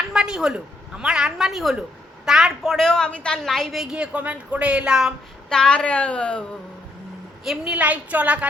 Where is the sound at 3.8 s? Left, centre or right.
Centre.